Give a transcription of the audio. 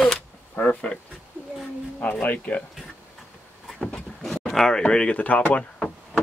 Perfect. Yeah. I like it. All right, ready to get the top one?